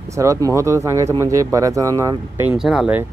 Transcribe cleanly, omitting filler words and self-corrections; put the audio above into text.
सर्वात महत्त्वाचं सांगायचं म्हणजे बऱ्याच जणांना टेन्शन आलं आहे.